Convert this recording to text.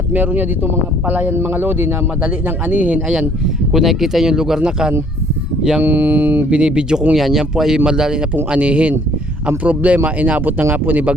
Meron nga dito mga palayan, mga lodi, na madali nang anihin. Ayan, kung nakikita yung lugar na kan, yung binibidyo kong yan, yan po ay madali na pong anihin. Ang problema, inabot na nga po ni